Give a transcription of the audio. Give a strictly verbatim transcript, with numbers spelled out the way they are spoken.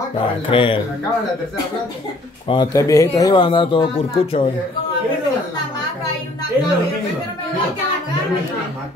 Para creer. Cuando estés viejito ahí va a andar todo curcucho. Como una hamaca y una cama. Yo prefiero mejor la cama.